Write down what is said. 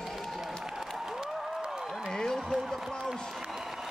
Een heel groot applaus.